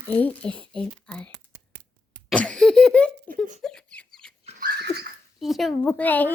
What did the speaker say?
ASMR. 이게 뭐야?